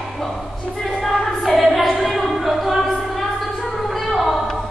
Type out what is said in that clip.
No, přece nespáchám sebevraždu jenom proto, aby se o nás dobře mluvilo.